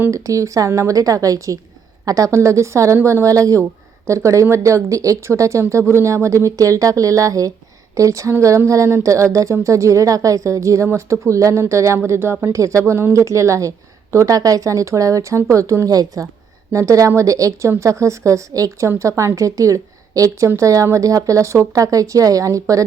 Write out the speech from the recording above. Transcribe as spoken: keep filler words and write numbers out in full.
ती सारणामध्ये टाकायची. आता आपण लगेच सारण बनवायला घेऊ. तर कढईमध्ये अगदी एक छोटा चमचा भरून यामध्ये मी तेल टाकलेलं आहे. तेल छान गरम झाल्यानंतर अर्धा चमचा जिरे टाकायचं. जिरं मस्त फुलल्यानंतर यामध्ये जो आपण ठेचा बनवून घेतलेला आहे तो टाकायचा आणि थोडा वेळ छान परतून घ्यायचा. नंतर यामध्ये एक चमचा खसखस, एक चमचा पांढरे तीळ, एक चमचा यामध्ये आपल्याला सोप टाकायची आहे आणि परत.